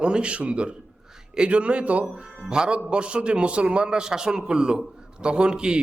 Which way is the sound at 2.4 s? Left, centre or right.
Centre.